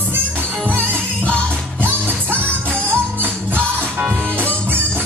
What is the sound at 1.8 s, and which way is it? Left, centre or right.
Music, right.